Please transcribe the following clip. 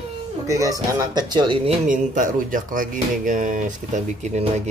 Oke guys, anak kecil ini minta rujak lagi nih guys. Kita bikinin lagi.